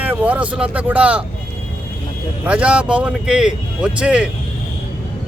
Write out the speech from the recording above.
వారసులంతా కూడా ప్రజాభవన్కి వచ్చి.